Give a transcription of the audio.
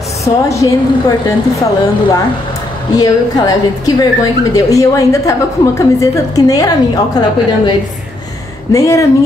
Só gente importante falando lá. E eu e o Kalel, gente, que vergonha que me deu. E eu ainda tava com uma camiseta que nem era minha. Ó, o Kalel cuidando eles. Nem era minha.